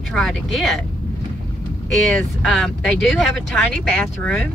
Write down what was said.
Try to get is they do have a tiny bathroom.